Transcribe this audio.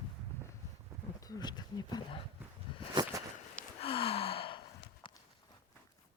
O, tu już tak nie pada.